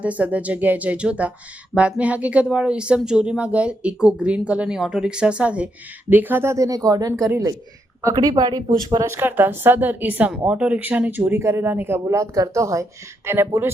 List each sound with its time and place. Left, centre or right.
0.0 s speech: right
6.1 s a woman's voice: right
6.5 s speech: right
9.0 s a woman's voice: right
10.3 s speech: centre; by 11.3 s right
11.3 s speech: right
13.3 s a woman's voice: right